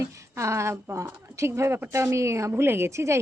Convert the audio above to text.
ঠিকভাবে ব্যাপারটা আমি ভুলে গেছি। যাই।